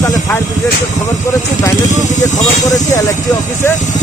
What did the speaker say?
তাহলে ফায়ার ব্রিগেডকে খবর করেছি, ব্যান্ডেল সিটিকে খবর করেছি, ইলেকট্রিক অফিসে।